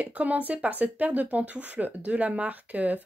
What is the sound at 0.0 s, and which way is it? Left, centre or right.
Speech, right.